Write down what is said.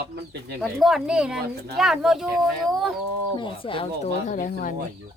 มันเป็นยังไง บัดงวดนี้นั่นย่านบ่อยู่อยู่ แม่สิเอาตัวเท่าใดงวดนี้